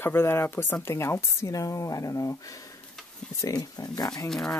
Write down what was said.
Cover that up with something else, you know, I don't know. Let me see if I've got hanging around.